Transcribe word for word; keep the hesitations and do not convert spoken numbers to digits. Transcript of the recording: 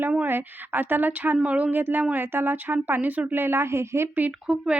त्यामुळे त्याला छान मळून घेतल्यामुळे त्याला छान पाणी सुटलेलं आहे. हे पीठ खूप वेळ.